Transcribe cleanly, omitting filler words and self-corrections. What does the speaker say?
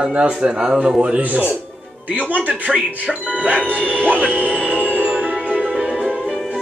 Nothing else, then I don't know what it is. So, do you want to trade? That's quality.